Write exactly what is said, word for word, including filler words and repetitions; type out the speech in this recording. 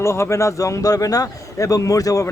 হবে না, জং ধরবে না এবং মরিচা পড়বে।